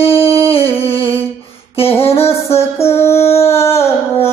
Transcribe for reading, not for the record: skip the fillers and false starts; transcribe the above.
कह न सका।